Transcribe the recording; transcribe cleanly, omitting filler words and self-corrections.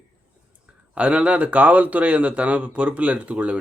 அதனால தான் அந்த காவல்துறை அந்த பொறுப்பில் எடுத்துக்கொள்ள வேண்டும்.